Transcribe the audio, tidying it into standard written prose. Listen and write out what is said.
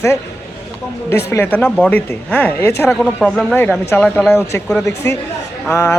ডিসপ্লেতে না, বডিতে। হ্যাঁ, এছাড়া কোনো প্রবলেম নাই। এটা আমি চালায় টালায়ও চেক করে দেখছি। আর